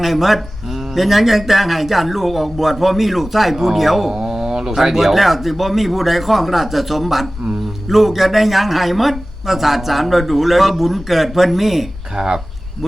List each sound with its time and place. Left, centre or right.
0.0 s speech: centre
4.1 s speech: centre
12.1 s speech: right